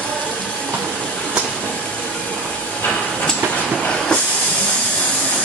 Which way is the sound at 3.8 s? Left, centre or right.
Centre.